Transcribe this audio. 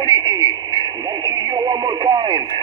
Back to you one more time.